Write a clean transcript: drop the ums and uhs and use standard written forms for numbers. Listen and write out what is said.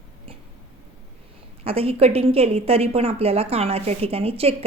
आता ही कटिंग केली तरी पण आपल्याला कानाच्या ठिकाणी चेक.